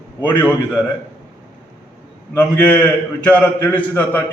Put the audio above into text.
ಓಡಿ ಹೋಗಿದ್ದಾರೆ. ನಮಗೆ ವಿಚಾರ ತಿಳಿಸಿದ ತಕ್ಷಣ.